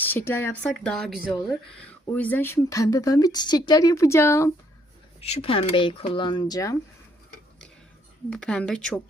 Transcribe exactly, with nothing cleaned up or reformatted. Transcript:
Çiçekler yapsak daha güzel olur. O yüzden şimdi pembe pembe çiçekler yapacağım. Şu pembeyi kullanacağım. Bu pembe çok